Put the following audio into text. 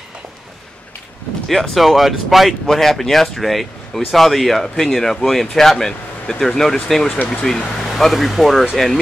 Yeah, so despite what happened yesterday, and we saw the opinion of William Chapman that there's no distinguishment between other reporters and me.